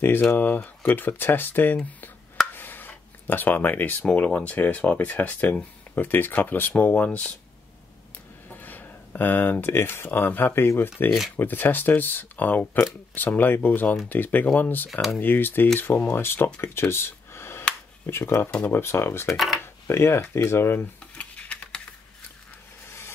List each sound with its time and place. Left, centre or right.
0.0 s speech: left
8.5 s speech: left
11.1 s speech: centre
11.3 s speech: left
16.6 s a sound: left
18.0 s speech: left
19.3 s speech: centre
19.6 s a sound: left
20.4 s speech: left
21.1 s a sound: centre
22.8 s vehicle: left